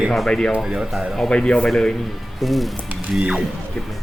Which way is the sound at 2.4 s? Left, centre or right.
Centre.